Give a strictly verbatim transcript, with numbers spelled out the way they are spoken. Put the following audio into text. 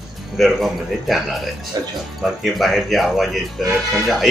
गर्भामध्ये जाणार आहे. अच्छा. बाकी बाहेर जे आवाज येतं, समजा.